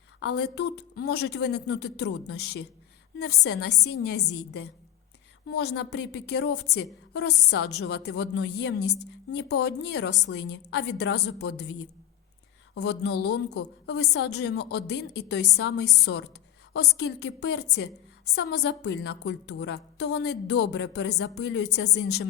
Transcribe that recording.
Але тут можуть виникнути труднощі, не все насіння зійде. Можна при пікіровці розсаджувати в одну ємність не по одній рослині, а відразу по дві. В одну лунку висаджуємо один і той самий сорт, оскільки перці самозапильна культура, то вони добре перезапилюються з іншими.